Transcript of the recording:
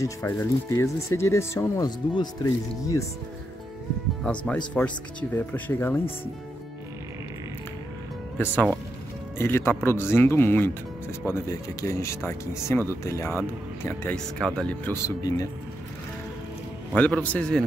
A gente faz a limpeza e você direciona umas duas, três guias, as mais fortes que tiver, para chegar lá em cima. Pessoal, ele tá produzindo muito. Vocês podem ver que aqui a gente tá aqui em cima do telhado. Tem até a escada ali para eu subir, né? Olha para vocês verem.